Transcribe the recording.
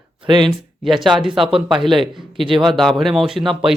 friends, याच्या आधीच आपण पाहिलंय की जेव्हा दाभाडे मावशींना पैसे